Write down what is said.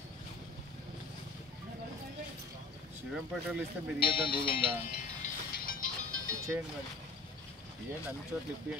శివంపేటలో ఇస్తే మీరు ఇవ్వద్దని రూల్ ఉందా? ఇచ్చేయండి మరి, ఇవ్వండి, అన్ని చోట్ల ఇప్పియండి.